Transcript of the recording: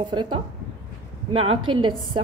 مفرطة مع قلة الساق.